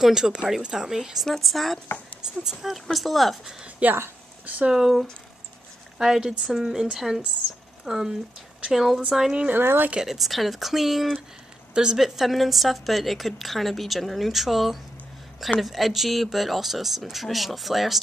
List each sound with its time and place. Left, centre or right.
0.0 s a woman's voice: centre
3.8 s speech: right
4.6 s speech: centre
5.9 s speech: centre
9.5 s speech: right
9.9 s a woman's voice: centre
11.7 s speech: centre
12.2 s a woman's voice: centre